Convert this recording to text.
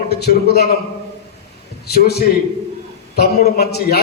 చురుకుదనం చూసి తమ్ముడు మంచి.